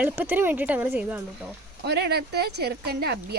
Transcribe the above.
എളുപ്പത്തിന് വേണ്ടിയിട്ട് അങ്ങനെ ചെയ്തതാണ് കേട്ടോ. ഒരിടത്ത് ചെറുക്കന്റെ.